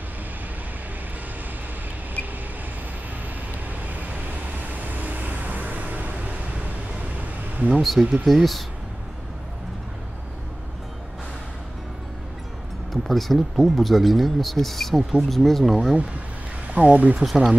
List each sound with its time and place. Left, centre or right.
3.8 s vehicle: right
7.5 s speech: right
7.8 s speech: centre
12.9 s speech: centre
16.7 s speech: right
17.2 s speech: centre